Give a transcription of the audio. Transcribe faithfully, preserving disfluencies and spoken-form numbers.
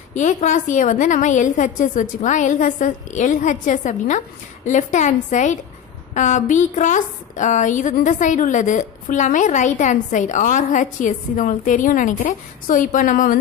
A cross ஏ வந்து நம்ம LHS வச்சுக்கலாம். எல்ஹெச்எஸ் எல்ஹெச்எஸ் அப்படின்னா left hand side. B cross இது இந்த சைடு உள்ளது ஃபுல்லாமே right hand side, RHS. இது உங்களுக்கு தெரியும்னு நினைக்கிறேன். ஸோ இப்போ நம்ம வந்து.